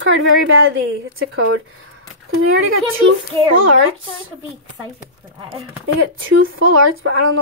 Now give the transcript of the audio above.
Card very badly. It's a code. Because we already got two full arts. You actually could be excited for that. We got two full arts, but I don't know.